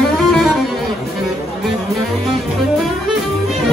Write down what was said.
(no speech)